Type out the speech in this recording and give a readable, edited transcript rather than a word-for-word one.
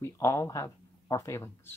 We all have our failings.